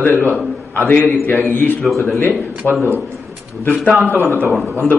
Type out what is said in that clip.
ಅದಲ್ವಾ? ಅದೇ ರೀತಿಯಾಗಿ ಈ ಶ್ಲೋಕದಲ್ಲಿ ಒಂದು ದೃಷ್ಟಾಂತವನ್ನು ತಗೊಂಡು, ಒಂದು